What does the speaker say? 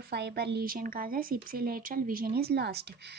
Fiber lesion causes ipsilateral vision is lost.